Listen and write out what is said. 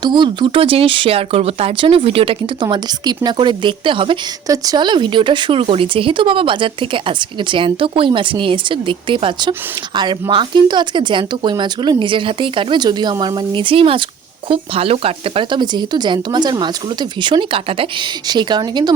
দুটো জিনিস শেয়ার করব, তার জন্য ভিডিওটা কিন্তু তোমাদের স্কিপ না করে দেখতে হবে। তো চলো ভিডিওটা শুরু করি। যেহেতু বাবা বাজার থেকে আজকে জ্যান্ত কই মাছ নিয়ে এসেছে, দেখতেই পাচ্ছ। আর মা কিন্তু আজকে জ্যান্ত কই মাছগুলো নিজের হাতেই কাটবে, যদিও আমার মা নিজেই মাছ খুব ভালো কাটতে পারে, তবে যেহেতু জ্যান্ত মাছ আর মাছগুলোতে ভীষণই কাটা দেয়, সেই কারণে কিন্তু।